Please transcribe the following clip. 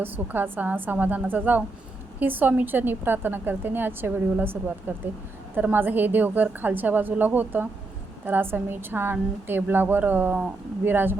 सुखाचा, समाधानाचा जावो ही स्वामीचरणी प्रार्थना करते आणि आजच्या व्हिडिओला सुरुवात करते. तर माझं हे देवघर खालच्या बाजूला होतं, तर असं मी छान टेबलावर विराजमान.